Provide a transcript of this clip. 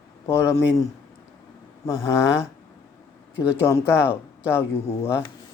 ปรมินทร มหา จุลจอมเกล้าเจ้าอยู่หัว